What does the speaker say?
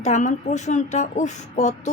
দামান পোর্শনটা উফ কত।